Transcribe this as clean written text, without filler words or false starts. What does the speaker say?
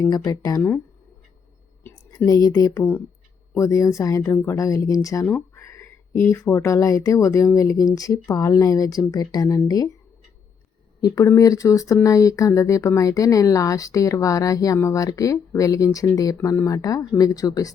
పెట్టాను. నెయ్యి దీపం ఉదయం సాయంత్రం కూడా వెలిగించాను. ఈ ఫోటోలో అయితే ఉదయం వెలిగించి పాలు నైవేద్యం పెట్టానండి. ఇప్పుడు మీరు చూస్తున్న ఈ కందదీపం అయితే నేను లాస్ట్ ఇయర్ వారాహి అమ్మవారికి వెలిగించిన దీపం అన్నమాట. మీకు చూపిస్తాను.